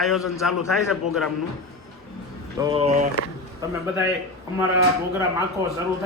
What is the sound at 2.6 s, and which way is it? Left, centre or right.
Speech, centre.